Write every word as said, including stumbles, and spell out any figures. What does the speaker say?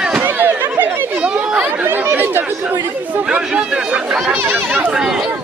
De justesse, le Tarbas qui a bien failli.